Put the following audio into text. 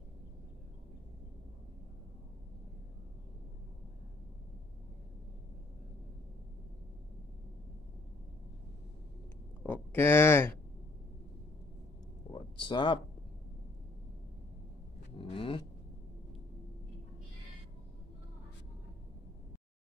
Oke. What's up?